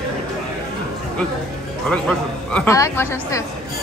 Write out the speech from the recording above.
Good. I like mushrooms. I like mushrooms too.